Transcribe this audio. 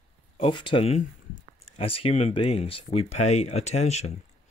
Often, as human beings, we pay attention.